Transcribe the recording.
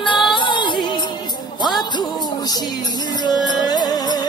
哪里花吐新蕊。